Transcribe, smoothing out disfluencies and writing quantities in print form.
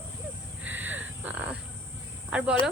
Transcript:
আর বলো।